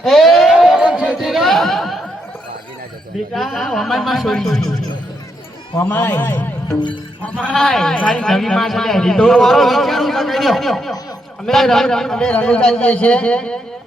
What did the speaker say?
એ ખેતીના. બેટા, ઓમાય માં છોડી, oh my oh my, તારી નવી માં છે લે તો. મારો વિચાર હું કહી દો. અમે રણુજા જઈએ છીએ.